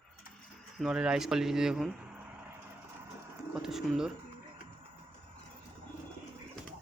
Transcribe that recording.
নরের আইস কোয়ালিটি দেখুন কত সুন্দর।